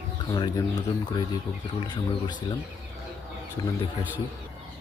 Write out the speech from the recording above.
খামারের জন্য নতুন করে যে কবুতরগুলো সংগ্রহ করছিলাম, চলুন দেখে আসি।